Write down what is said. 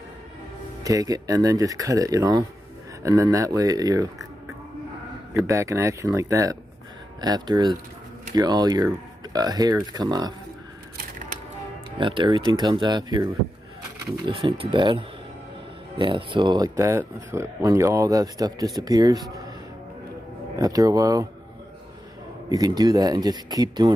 Take it and then just cut it, you know? And then that way you're back in action like that after all your hairs come off. After everything comes off, this ain't too bad. Yeah, so like that. So when all that stuff disappears after a while, you can do that and just keep doing.